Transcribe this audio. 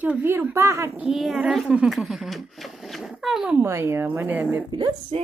Que eu viro barraqueira. A mamãe ama, né, minha filha? Eu sei.